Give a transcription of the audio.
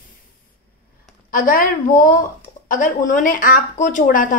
अगर उन्होंने आपको छोड़ा था।